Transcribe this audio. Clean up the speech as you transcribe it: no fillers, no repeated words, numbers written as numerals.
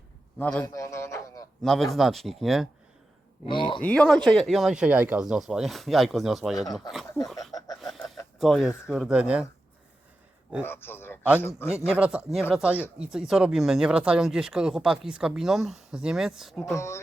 Nawet, No. Nawet znacznik, nie? I ona dzisiaj jajka zniosła, nie? Jajko zniosła jedno. To jest, kurde, nie? A co zrobić? A nie wracają, i co robimy? Nie wracają gdzieś chłopaki z kabiną z Niemiec? Tutaj? No.